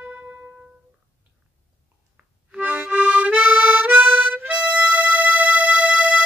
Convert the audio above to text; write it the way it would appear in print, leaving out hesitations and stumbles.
(no speech)